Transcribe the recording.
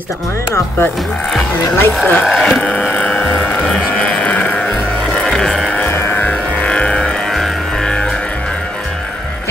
The on and off button, and it lights up.